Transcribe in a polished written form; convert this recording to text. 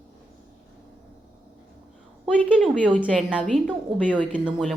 ഒരിക്കൽ ഉപയോഗിച്ച എണ്ണ വീണ്ടും ഉപയോഗിക്കുന്നത് മൂലം.